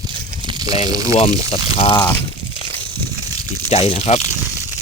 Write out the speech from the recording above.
แรงร่วมศรัทธา จิตใจนะครับ